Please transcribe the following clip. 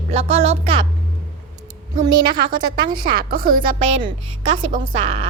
แล้วก็ลบกับ มุมนี้นะคะก็จะตั้งฉากก็คือจะเป็น 90 องศา